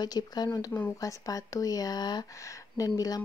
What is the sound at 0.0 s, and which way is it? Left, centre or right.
Speech, left.